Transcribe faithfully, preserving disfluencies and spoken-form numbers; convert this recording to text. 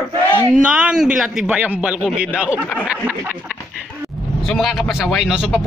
Nan bilatibay ang balkon daw. So mga kapasaway, no? So.